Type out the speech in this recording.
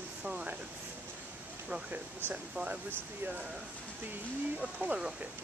V rocket. The Saturn V was the Apollo rocket.